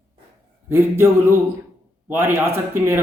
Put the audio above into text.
నిరుద్యోగులు వారి ఆసక్తి మేరకు.